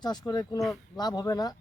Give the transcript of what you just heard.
চাষ করে কোনো লাভ হবে না।